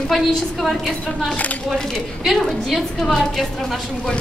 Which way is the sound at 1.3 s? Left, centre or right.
Left.